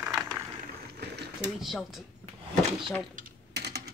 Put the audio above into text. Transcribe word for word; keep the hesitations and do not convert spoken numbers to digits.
To eat Shelton. Shelton.